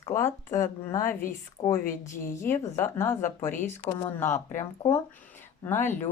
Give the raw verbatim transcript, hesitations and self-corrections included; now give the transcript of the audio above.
Розклад на військові дії на Запорізькому напрямку на.